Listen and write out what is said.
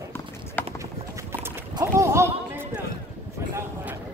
Hov, hov, hov.